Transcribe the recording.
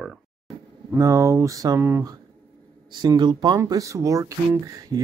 Now some single pump is working.